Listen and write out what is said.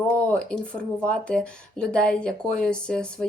Проінформувати людей якоюсь своєю.